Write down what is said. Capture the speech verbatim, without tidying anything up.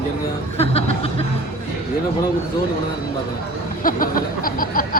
என்ன புடவை கொடுத்து தோணு கொண்டு இருக்குன்னு பார்க்குறேன்.